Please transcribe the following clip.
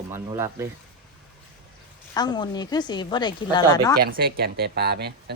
อนุรักษ์เด้ องุ่นนี่คือสิบ่ได้กินแล้วล่ะเนาะ เขาเจ้าไปแกงใส่แกงไตปลาไหม